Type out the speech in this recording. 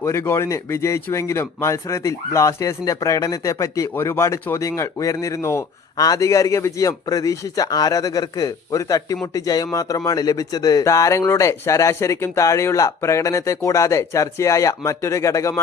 ഒരു ഗോളിന് വിജയിച്ചുവെങ്കിലും മത്സരത്തിൽ ബ്ലാസ്റ്റേഴ്സിന്റെ പ്രകടനത്തെപ്പറ്റി ഒരുപാട് ചോദ്യങ്ങൾ ഉയർന്നിരുന്നു. ആധികാരിക വിജയം പ്രതീക്ഷിച്ച ആരാധകർക്ക് ഒരു തട്ടിമുട്ടി ജയം മാത്രമാണ് ലഭിച്ചത്. താരങ്ങളുടെ ശരാശരിക്കും താഴെയുള്ള പ്രകടനത്തെ കൂടാതെ ചർച്ചയായ മറ്റൊരു ഘടകമാണ്.